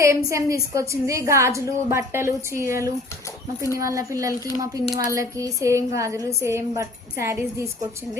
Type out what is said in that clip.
Same same తీసుకొచ్చింది. గాజులు, బట్టలు, చీరలు మా పిన్ని వాళ్ళ పిల్లలకి, మా పిన్ని వాళ్ళకి సేమ్ గాజులు, సేమ్ శారీస్ తీసుకొచ్చింది.